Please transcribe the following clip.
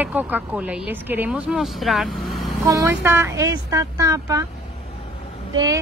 Coca-Cola y les queremos mostrar cómo está esta tapa de